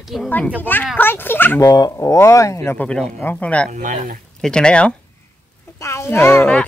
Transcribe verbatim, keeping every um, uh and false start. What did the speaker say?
คนที่รักคนที่รัก บ่โอ้ยน้องพ่อพี่น้องเอ้าน้องดา มันมันนะ เฮ็ดจังไดเอ้า ใจ เออโอ